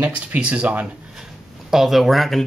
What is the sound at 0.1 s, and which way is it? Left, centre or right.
Speech, centre.